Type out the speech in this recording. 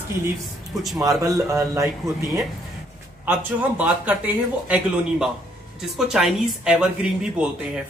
इसकी लीव्स कुछ marble like होती हैं। अब जो हम बात करते हैं वो एग्लोनिमा, जिसको चाइनीज एवरग्रीन भी बोलते हैं।